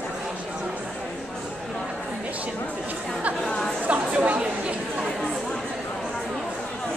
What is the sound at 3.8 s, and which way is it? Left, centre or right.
Chatter, right.